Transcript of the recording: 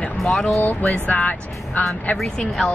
Model was that everything else.